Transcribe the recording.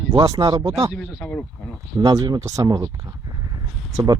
Własna robota? Nazwijmy to samoróbka, no. Nazwijmy to samoróbka. Zobacz.